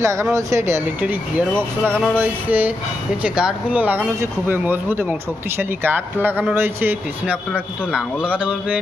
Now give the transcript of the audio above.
লাগানো রয়েছে, 1.5 literary gear box লাগানো রয়েছে। এর যে কাঠগুলো লাগানো হয়েছে খুবই মজবুত এবং শক্তিশালী কাঠ লাগানো রয়েছে। পিছনে আপনারা কিন্তু লাঙল লাগাতে পারবেন।